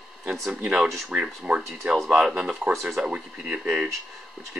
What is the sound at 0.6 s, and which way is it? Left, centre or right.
Speech, right.